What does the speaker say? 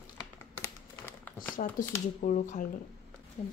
170 kalori.